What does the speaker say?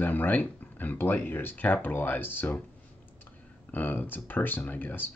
Them, right? And Blight here is capitalized, so it's a person, I guess.